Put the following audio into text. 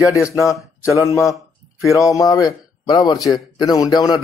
દેશના ચલણમાં ફેરવવામાં આવે, બરાબર છે, તેને હુંડિયામણના.